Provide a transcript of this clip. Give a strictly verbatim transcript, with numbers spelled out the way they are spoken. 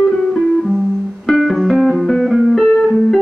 (no speech)